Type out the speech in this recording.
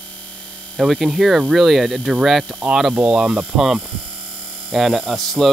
And we can hear a direct audible on the pump and a slow